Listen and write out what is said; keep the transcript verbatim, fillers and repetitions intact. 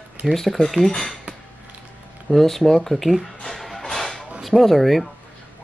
Here's the cookie. Little small cookie. Smells alright.